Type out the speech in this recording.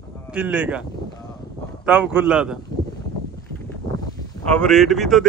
किले का, तब खुला था। अब रेट भी तो।